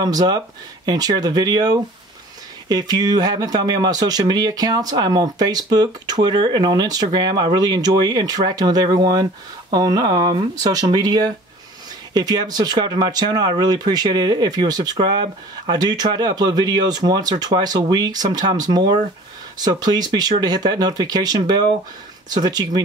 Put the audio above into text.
Thumbs up and share the video. If you haven't found me on my social media accounts, I'm on Facebook, Twitter, and on Instagram. I really enjoy interacting with everyone on social media. If you haven't subscribed to my channel, I really appreciate it if you would subscribe. I do try to upload videos once or twice a week, sometimes more. So please be sure to hit that notification bell so that you can be